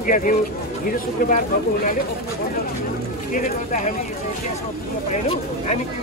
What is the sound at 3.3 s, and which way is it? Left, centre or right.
Speech, left.